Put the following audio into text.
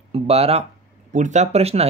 12. पुढचा प्रश्न आहे.